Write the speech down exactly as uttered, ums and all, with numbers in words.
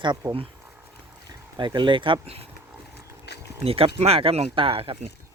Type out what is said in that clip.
ครับผม ไปกันเลยครับ นี่ครับมากับน้องตาครับนี่